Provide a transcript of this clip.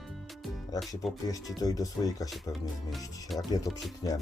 Jak się popieści, to i do słoika się pewnie zmieści. Jak nie, to przytniemy.